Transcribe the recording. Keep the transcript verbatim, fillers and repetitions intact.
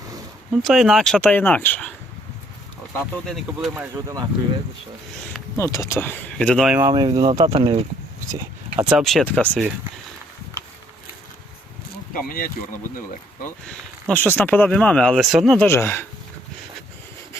Ну, то інакша, та інакша. Але тато один і були майже одинакові, видиш, що. Ну, то то. Від одної мами і від одного тата не всі. А це взагалі така собі. Ну, така мініатюрна, буде невелика. Правда? Ну, щось наподобі мами, але все одно дуже.